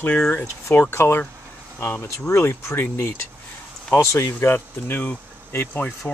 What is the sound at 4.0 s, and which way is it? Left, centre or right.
Speech, left.